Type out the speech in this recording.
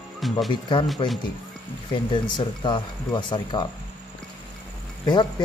Membabitkan plaintiff, defendant serta dua syarikat. Pihak-pihak.